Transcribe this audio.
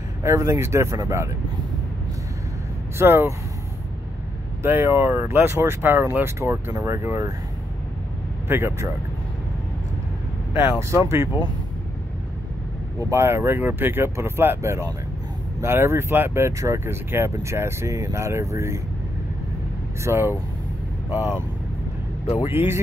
Everything's different about it. So they are less horsepower and less torque than a regular pickup truck. Now, some people will buy a regular pickup, put a flatbed on it. Not every flatbed truck is a cab and chassis, and not every... So, the easy